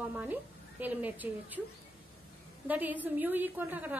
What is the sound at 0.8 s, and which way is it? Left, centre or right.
Speech, centre.